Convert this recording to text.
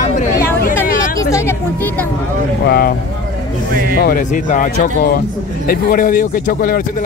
Y ahorita mira, aquí estoy de puntita. Wow. Pobrecita, Choco. El por eso digo que Choco es la versión de la